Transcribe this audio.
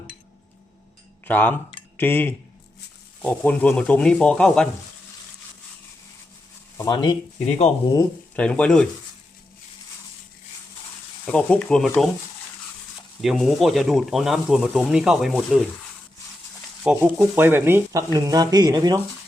3 4ก็คนส่วนผสมนี้พอเข้ากัน ประมาณนี้ทีนี้ก็หมูใส่ลงไปเลย แล้วก็คลุกส่วนผสม เดี๋ยวหมูก็จะดูดเอาน้ำส่วนผสมนี้เข้าไปหมดเลย ก็คลุกๆไปแบบนี้สัก1 นาทีนะพี่น้อง